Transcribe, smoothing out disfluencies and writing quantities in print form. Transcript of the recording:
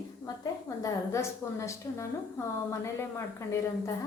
ಮತ್ತು ಒಂದು ಅರ್ಧ ಸ್ಪೂನ್ನಷ್ಟು ನಾನು ಮನೇಲೇ ಮಾಡ್ಕೊಂಡಿರೋಂತಹ.